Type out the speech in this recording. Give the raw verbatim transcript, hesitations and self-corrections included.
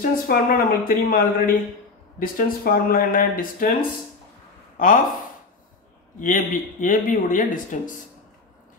Distance formula நம்மளுக்கு தெரியுமா already? Distance formula என்ன? Distance of AB, AB உடைய டிஸ்டன்ஸ்.